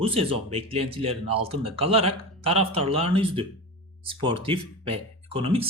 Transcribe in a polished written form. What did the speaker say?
Bu sezon beklentilerin altında kalarak taraftarlarını üzdü. Sportif ve ekonomik.